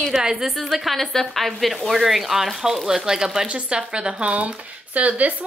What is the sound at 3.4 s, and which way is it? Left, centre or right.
Speech, right.